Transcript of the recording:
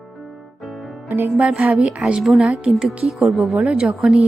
অনেকবার ভাবি আসবো না, কিন্তু কি করব বলো, যখনই।